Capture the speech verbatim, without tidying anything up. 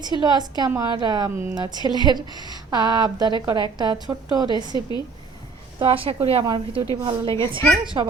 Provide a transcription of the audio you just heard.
ছিল আজকে আমার ছেলের আবদারে করা একটা ছোট্ট রেসিপি। তো আশা করি আমার ভিডিওটি ভালো লেগেছে সবাই।